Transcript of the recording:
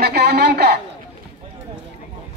Angka.